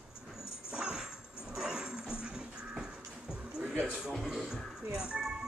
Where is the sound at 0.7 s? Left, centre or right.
Centre.